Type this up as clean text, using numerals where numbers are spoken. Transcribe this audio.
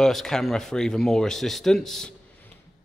Reverse camera for even more assistance.